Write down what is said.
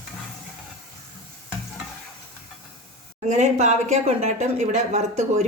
അങ്ങനെ പാവയ്ക്ക കൊണ്ടാട്ടം ഇവിടെ വറുത്ത് കോരി.